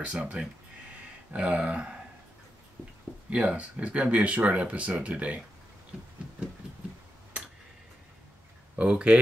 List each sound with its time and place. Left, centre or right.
0.0 s speech: right
3.3 s speech: right
8.7 s speech: right